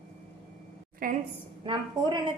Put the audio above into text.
Friends, நான் பூரண.